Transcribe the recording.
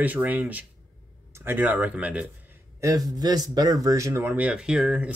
Price range, I do not recommend it. If this better version, the one we have here,